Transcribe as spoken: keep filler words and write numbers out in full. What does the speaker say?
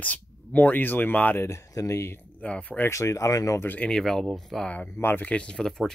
It's more easily modded than the, uh, for actually, I don't even know if there's any available uh, modifications for the fourteen.